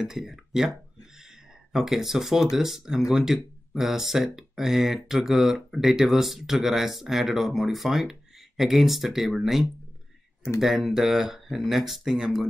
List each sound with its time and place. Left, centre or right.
0.0 s speech: centre